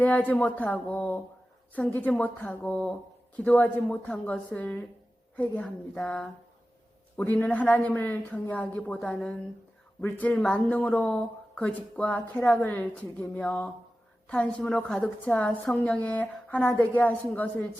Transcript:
하지 못하고 섬기지 못하고 기도하지 못한 것을 회개합니다. 우리는 하나님을 경외하기보다는 물질 만능으로 거짓과 쾌락을 즐기며 탐심으로 가득 차 성령에 하나 되게 하신 것을.